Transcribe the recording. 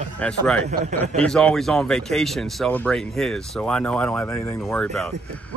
That's right. He's always on vacation celebrating his, so I know I don't have anything to worry about.